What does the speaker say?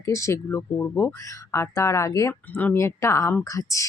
সেগুলো করব। আর তার আগে আমি একটা আম খাচ্ছি।